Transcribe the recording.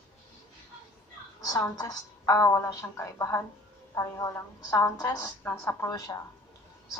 Sound test, wala siyang kaibahan. Pareho lang. Sound test, nasa pro siya.